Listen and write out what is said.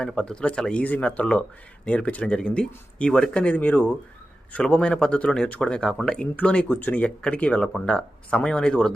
పద్ధతిలో చాలా ఈజీ మెథడ్లో నేర్పించడం జరిగింది. ఈ వర్క్ అనేది మీరు సులభమైన పద్ధతిలో నేర్చుకోవడమే కాకుండా ఇంట్లోనే కూర్చుని ఎక్కడికి వెళ్లకుండా సమయం అనేది వృధా.